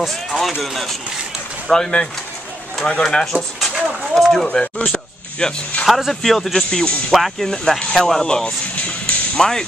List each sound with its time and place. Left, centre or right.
0.0 s speech: centre
1.7 s speech: centre
3.3 s speech: centre
3.7 s speech: centre
4.1 s speech: centre
4.8 s a sound: centre
5.9 s speech: centre
7.1 s speech: centre
9.0 s music: centre